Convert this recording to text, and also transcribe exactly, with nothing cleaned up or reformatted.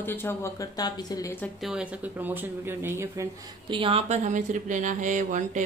ही अच्छा वर्क करता है, आप इसे ले सकते हो। ऐसा कोई प्रमोशन वीडियो नहीं है फ्रेंड। तो यहाँ पर हमें सिर्फ लेना है वन।